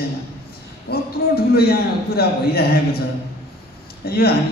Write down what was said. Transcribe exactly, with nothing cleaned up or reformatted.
कत्रो ठुलो यहाँ कुरा भइरहेको छ। यो हामी।